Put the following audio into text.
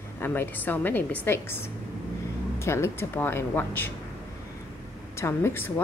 I made so many mistakes. Cat licked the ball and watched. Tom mixed.